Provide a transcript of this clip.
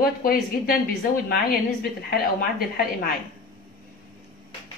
كويس جدا، بيزود معايا نسبه الحرق أو معدل الحرق معايا.